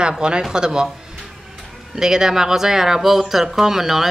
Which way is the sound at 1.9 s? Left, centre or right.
Centre.